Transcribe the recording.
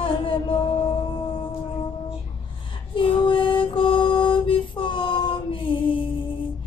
Lord. You will go before me.